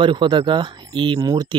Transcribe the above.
ಹೋದಾಗ ಈ ಮೂರ್ತಿ.